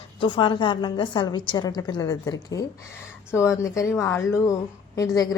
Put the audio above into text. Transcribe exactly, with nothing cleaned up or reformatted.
తుఫాను కారణంగా సెలవు ఇచ్చారండి పిల్లలిద్దరికి. సో అందుకని వాళ్ళు ఇంటి దగ్గర.